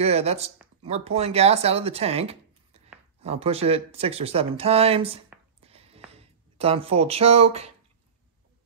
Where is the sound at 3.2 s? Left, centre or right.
Centre.